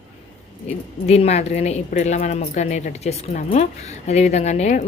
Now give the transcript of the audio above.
దీని మాదిరిగానే ఇప్పుడు ఎలా మనం మొగ్గ అనేది రెడీ చేసుకున్నాము, అదేవిధంగానే.